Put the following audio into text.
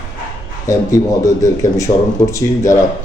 MP মহোদয়দেরকে আমি স্মরণ করছি, যারা।